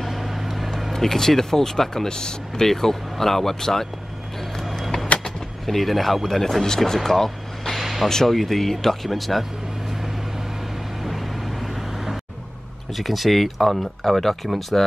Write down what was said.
You can see the full spec on this vehicle on our website. If you need any help with anything, just give us a call. I'll show you the documents now. As you can see on our documents there,